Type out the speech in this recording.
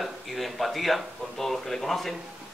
Y de empatía con todos los que le conocen.